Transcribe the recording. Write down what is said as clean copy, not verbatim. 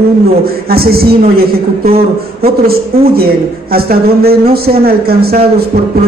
Asesino y ejecutor. Otros huyen hasta donde no sean alcanzados por